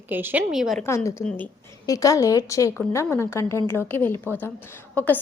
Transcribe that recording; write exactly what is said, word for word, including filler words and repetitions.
మీ వరకు అందుతుంది. ఇక లేట్ చేయకుండా మనం కంటెంట్లోకి వెళ్ళిపోదాం. ఒక.